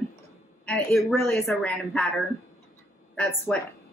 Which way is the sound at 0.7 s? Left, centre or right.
Centre.